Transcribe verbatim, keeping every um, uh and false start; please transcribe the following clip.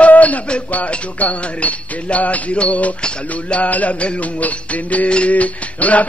Na pe kwa to kamare kelasiro kalula la belungo tendere.